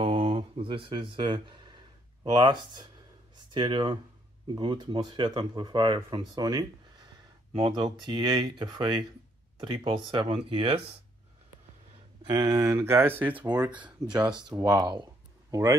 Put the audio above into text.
So this is the last stereo good MOSFET amplifier from Sony, model TA-FA777ES. And guys, it works just wow. All right.